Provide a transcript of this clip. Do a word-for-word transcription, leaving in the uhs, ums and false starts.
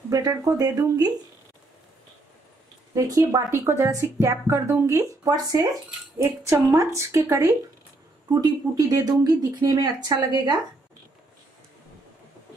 Batter को दे दूंगी। देखिए बाटी को जरा सी टैप कर दूंगी। ऊपर से एक चम्मच के करीब टूटी फूटी दे दूंगी, दिखने में अच्छा लगेगा।